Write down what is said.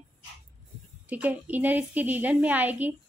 ठीक है। इनर इसकी लीलन में आएगी।